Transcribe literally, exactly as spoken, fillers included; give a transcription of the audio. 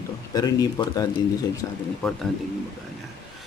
Pero hindi importante yung design sa atin. Importante yung gumagana.